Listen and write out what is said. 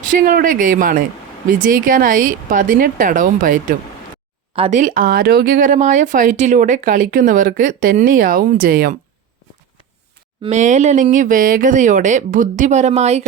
ലക്ഷ്യങ്ങളുടെ ഗെയിമാണ്. വിജയിക്കാനായി 18 അടവും പയറ്റും. അതിൽ ആരോഗ്യകരമായ ഫൈറ്റിലൂടെ കളിക്കുന്നവർക്ക് തന്നെയാവും ജയം. മേലനങ്ങി വേഗതയോടെ ബുദ്ധിപരമായി.